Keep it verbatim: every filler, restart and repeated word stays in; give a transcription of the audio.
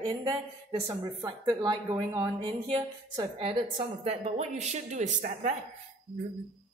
In there. There's some reflected light going on in here, so I've added some of that. But what you should do is step back.